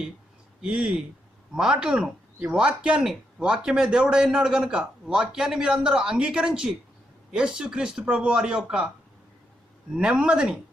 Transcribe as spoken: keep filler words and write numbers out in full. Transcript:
ఈ మాటలను, ఈ వాక్యాన్ని, వాక్యమే దేవుడై ఉన్నాడు కనుక వాక్యాన్ని మీరందరూ అంగీకరించి యేసుక్రీస్తు ప్రభు వారి యొక్క నెమ్మదిని.